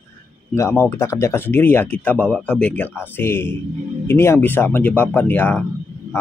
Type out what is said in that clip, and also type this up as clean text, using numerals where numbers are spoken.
Nggak mau kita kerjakan sendiri ya, kita bawa ke bengkel AC. Ini yang bisa menyebabkan ya.